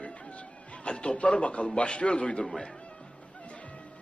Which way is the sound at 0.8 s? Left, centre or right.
Left.